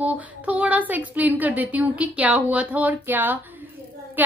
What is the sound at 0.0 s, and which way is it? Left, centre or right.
A woman's voice, right.